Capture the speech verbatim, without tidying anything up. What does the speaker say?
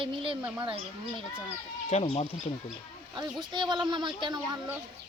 মিলে মা- মারা গে- মেরেছে আমাকে। কেন মারধর কেন করলো? আমি বুঝতেই পারলাম না আমাকে কেন মারলো।